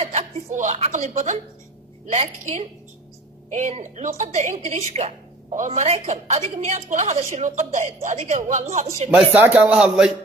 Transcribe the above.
Active oo caqli badan, laakiin luuqadda Ingiliishka oo Maraykan, adiga miyaad kula hadashay luuqadda? Adiga waa la hadashay? May, saakaan la hadlay.